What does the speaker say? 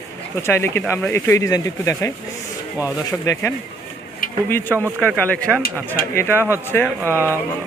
তো চাইলে কিন্তু আমরা একটু এই ডিজাইনটা একটু দেখাই। ওয়াও দর্শক দেখেন, খুবই চমৎকার কালেকশান। আচ্ছা, এটা হচ্ছে।